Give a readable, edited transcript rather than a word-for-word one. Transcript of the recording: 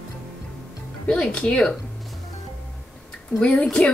Really cute. Really cute.